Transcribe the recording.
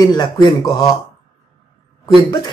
Là quyền của họ, quyền bất.